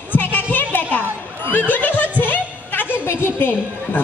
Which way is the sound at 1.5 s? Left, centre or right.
Left.